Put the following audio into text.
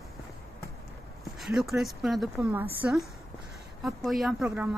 Lucrez până după masă, apoi am programat.